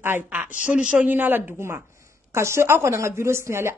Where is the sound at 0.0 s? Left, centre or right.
Right.